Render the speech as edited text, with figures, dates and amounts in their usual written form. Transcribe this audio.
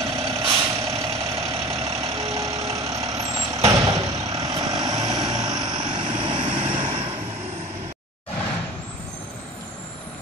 (no speech)